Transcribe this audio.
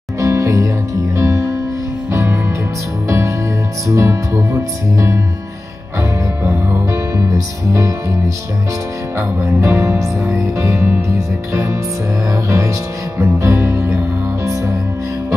Reagieren. Niemand gibt zu, hier zu provozieren. Alle behaupten, es fiel ihnen nicht leicht, aber nun sei eben diese Grenze erreicht. Man will ja hart sein.